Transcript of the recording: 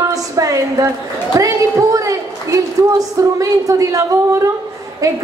Band. Prendi pure il tuo strumento di lavoro e